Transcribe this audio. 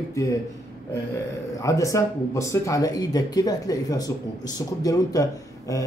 جبت عدسة وبصيت على إيدك كده هتلاقي فيها ثقوب. الثقوب دي لو انت